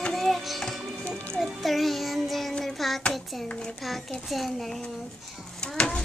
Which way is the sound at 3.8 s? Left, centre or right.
Centre.